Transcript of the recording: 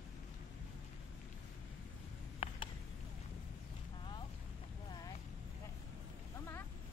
好，转过来，来，妈妈。